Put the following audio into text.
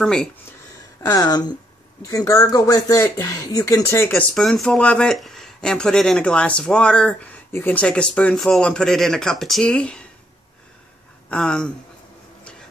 For me. You can gargle with it. You can take a spoonful of it and put it in a glass of water. You can take a spoonful and put it in a cup of tea.